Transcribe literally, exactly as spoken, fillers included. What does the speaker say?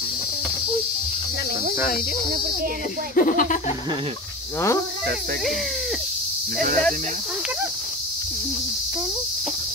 No, porque ya no puede. ¿No? Está seco. Mejor así, mira.